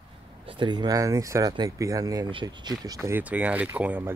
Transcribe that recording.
streamelni, szeretnék pihenni én is egy kicsit, és a hétvégén elég komolyan meg.